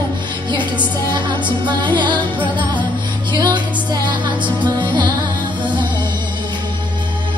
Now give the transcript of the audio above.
You can stand under my umbrella. You can stand under my umbrella.